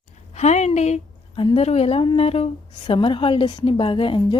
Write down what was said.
Hi అండి, అందరూ ఎలా ఉన్నారు? సమ్మర్ హాలిడేస్ని బాగా ఎంజాయ్.